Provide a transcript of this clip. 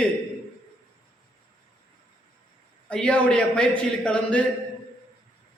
ஐயாவுடைய பயிற்சியில் கலந்து.